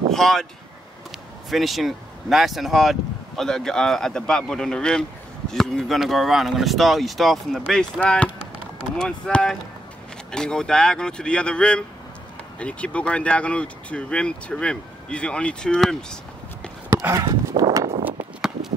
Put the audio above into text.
Hard, finishing nice and hard at the backboard on the rim. We're gonna go around. You start from the baseline, from one side, and you go diagonal to the other rim, and you keep on going diagonal to rim to rim, using only two rims.